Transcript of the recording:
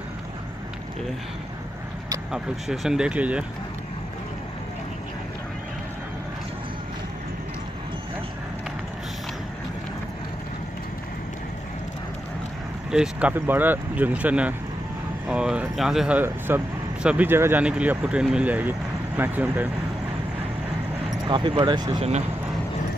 ये आप लोग स्टेशन देख लीजिए। ये काफ़ी बड़ा जंक्शन है और यहाँ से सभी जगह जाने के लिए आपको ट्रेन मिल जाएगी मैक्सिमम टाइम। काफ़ी बड़ा स्टेशन है।